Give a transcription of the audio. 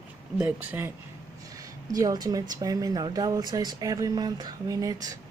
Big The Ultimate Spider-Man or double size every month, win it.